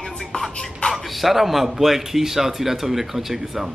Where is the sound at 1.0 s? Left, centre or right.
Centre.